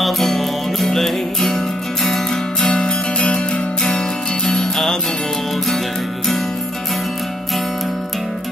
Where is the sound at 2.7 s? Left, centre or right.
Left; by 6.4 s centre.